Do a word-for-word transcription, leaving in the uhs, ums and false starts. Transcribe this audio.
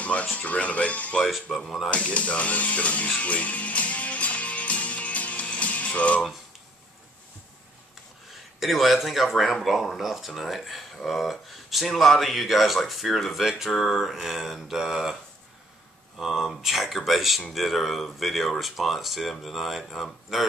Much to renovate the place, but when I get done, it's going to be sweet. So, anyway, I think I've rambled on enough tonight. Uh, seen a lot of you guys like Fear the Victor and uh, um, Jackerbation did a video response to him tonight. Um, there.